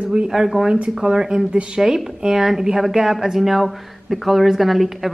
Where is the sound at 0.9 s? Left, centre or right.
Centre.